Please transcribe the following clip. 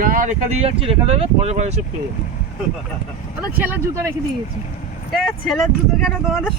যা রেখে দিয়ে যাচ্ছি, রেখে দেবে, পরের বার এসে পেয়ে যাবে। ছেলের জুতো রেখে দিয়েছি। ছেলের জুতো কেন তোমাদের?